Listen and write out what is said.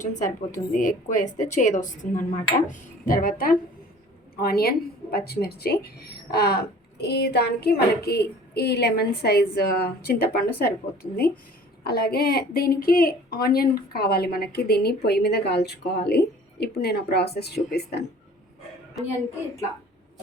సరిపోతుంది, ఎక్కువ వేస్తే చేదు వస్తుంది అనమాట. తర్వాత ఆనియన్, పచ్చిమిర్చి, ఈ దానికి మనకి ఈ లెమన్ సైజ్ చింతపండు సరిపోతుంది. అలాగే దీనికి ఆనియన్ కావాలి మనకి, దీన్ని పొయ్యి మీద కాల్చుకోవాలి. ఇప్పుడు నేను ఆ ప్రాసెస్ చూపిస్తాను. ఆనియన్కి ఇట్లా.